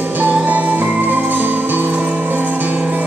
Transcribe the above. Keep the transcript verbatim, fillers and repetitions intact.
(no speech)